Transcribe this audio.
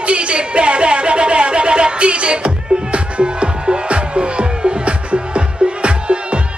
DJ, DJ.